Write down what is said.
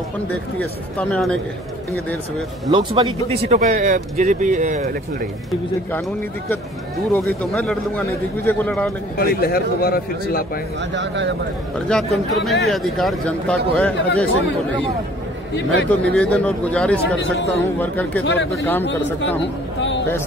Open देखती है सत्ता में आने के देर सवेर। लोकसभा की कितनी सीटों पर जेजेपी इलेक्शन लड़ेगी? कानूनी दिक्कत दूर होगी तो मैं लड़ लूंगा, नहीं दिग्विजय को लड़ा लेंगे। बड़ी लहर दोबारा फिर चला पाएंगे? प्रजातंत्र में ये अधिकार जनता को है, अजय सिंह को नहीं है। मैं तो निवेदन और गुजारिश कर सकता हूँ, वर्कर के तौर पर काम कर सकता हूँ।